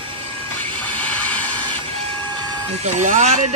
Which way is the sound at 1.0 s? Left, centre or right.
Centre.